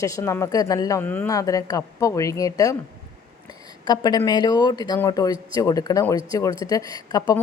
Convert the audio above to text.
ശേഷം നമുക്ക് നല്ല ഒന്നാന്തരം കപ്പ പുഴുങ്ങിയിട്ട് കപ്പയുടെ മേലോട്ട് ഇതങ്ങോട്ട് ഒഴിച്ച് കൊടുക്കണം. ഒഴിച്ച് കൊടുത്തിട്ട് കപ്പ.